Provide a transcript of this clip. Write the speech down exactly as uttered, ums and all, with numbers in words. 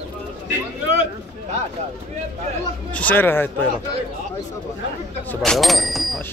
شو سعرها هاي الطيرة؟ هاي سبعة. سبعة ليرات. ما.